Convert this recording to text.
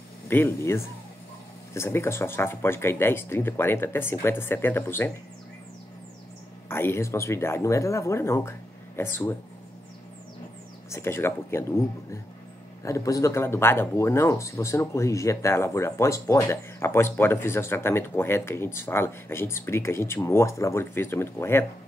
Beleza. Você sabia que a sua safra pode cair 10, 30, 40, até 50, 70%? Aí a responsabilidade não é da lavoura não, cara. É sua. Você quer jogar um pouquinho adubo, né? Ah, depois eu dou aquela adubada boa. Não, se você não corrigir a lavoura após poda fizer o tratamento correto que a gente fala, a gente explica, a gente mostra a lavoura que fez o tratamento correto,